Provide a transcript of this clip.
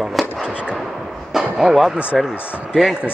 Cześka. O, ładny serwis. Piękny.